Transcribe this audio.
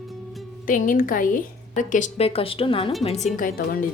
ತೆಂಗಿನಕಾಯಿ, ಅದಕ್ಕೆ ಎಷ್ಟು ಬೇಕಷ್ಟು ನಾನು ಮೆಣಸಿನ್ಕಾಯಿ ತೊಗೊಂಡಿದ್ದೀನಿ.